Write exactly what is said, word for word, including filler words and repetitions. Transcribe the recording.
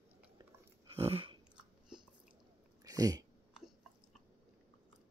Huh? Hey.